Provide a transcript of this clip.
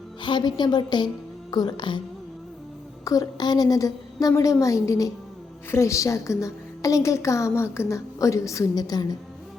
Habit number 10, Quran. ഖുർആൻ എന്നത് നമ്മുടെ മൈൻഡിനെ ഫ്രഷാക്കുന്ന അല്ലെങ്കിൽ കാമാക്കുന്ന ഒരു സുന്നത്താണ്.